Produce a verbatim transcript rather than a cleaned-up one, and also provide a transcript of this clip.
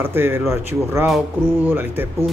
Aparte de ver los archivos RAW, crudo, la lista de puntos.